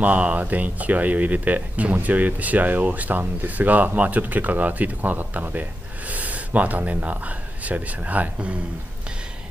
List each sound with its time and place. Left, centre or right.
0.0 s speech: right